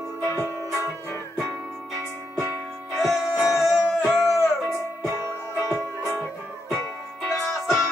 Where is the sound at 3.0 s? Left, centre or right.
Centre.